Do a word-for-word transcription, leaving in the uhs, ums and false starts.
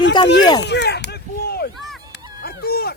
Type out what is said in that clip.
Він там є. Артур!